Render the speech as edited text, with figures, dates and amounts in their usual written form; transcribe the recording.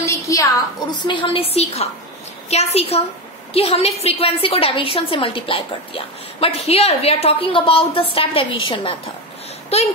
हमने किया और उसमें हमने सीखा, क्या सीखा कि हमने फ्रीक्वेंसी को डेविएशन से मल्टीप्लाई कर दिया। But here we are talking about the step deviation method. तो इन